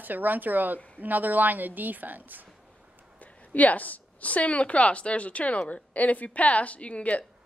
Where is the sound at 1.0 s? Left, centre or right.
Right.